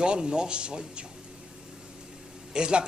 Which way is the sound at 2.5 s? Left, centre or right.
Right.